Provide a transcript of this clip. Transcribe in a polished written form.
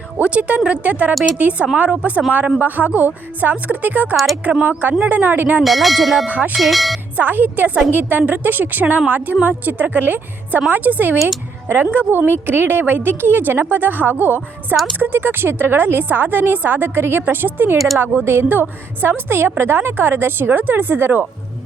ಉಚಿತ ನೃತ್ಯ ತರಬೇತಿ ಸಮಾರೋಪ ಸಮಾರಂಭ ಹಾಗೂ ಸಾಂಸ್ಕೃತಿಕ ಕಾರ್ಯಕ್ರಮ. ಕನ್ನಡ ನಾಡಿನ ನೆಲ, ಜಲ, ಭಾಷೆ, ಸಾಹಿತ್ಯ, ಸಂಗೀತ, ನೃತ್ಯ, ಶಿಕ್ಷಣ, ಮಾಧ್ಯಮ, ಚಿತ್ರಕಲೆ, ಸಮಾಜ ಸೇವೆ, ರಂಗಭೂಮಿ, ಕ್ರೀಡೆ, ವೈದ್ಯಕೀಯ, ಜನಪದ ಹಾಗೂ ಸಾಂಸ್ಕೃತಿಕ ಕ್ಷೇತ್ರಗಳಲ್ಲಿ ಸಾಧನೆ ಸಾಧಕರಿಗೆ ಪ್ರಶಸ್ತಿ ನೀಡಲಾಗುವುದು ಎಂದು ಸಂಸ್ಥೆಯ ಪ್ರಧಾನ ಕಾರ್ಯದರ್ಶಿಗಳು ತಿಳಿಸಿದರು.